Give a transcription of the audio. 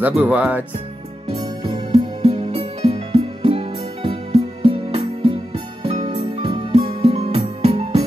Забывать.